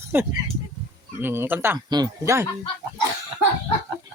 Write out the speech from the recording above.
Kanta. Jay.